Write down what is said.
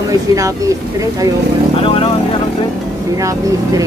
May Sinapi Street, ayoko na. Anong street? Sinapi Street.